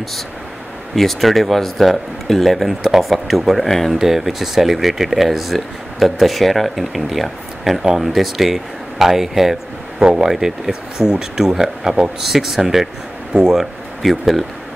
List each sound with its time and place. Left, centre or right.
0.9 s speech: centre
13.6 s speech: centre